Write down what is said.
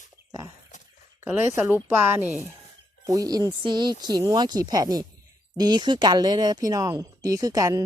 จ้ะ ก็เลยสรุปว่านี่ ปุ๋ยอินทรีย์ขี้งัวขี้แพะนี่ ดีคือกันเลยเด้อพี่น้อง ดีคือกัน